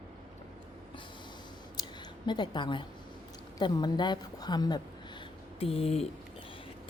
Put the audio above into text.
ไม่แตกต่างเลย แต่มันได้ความแบบ ตี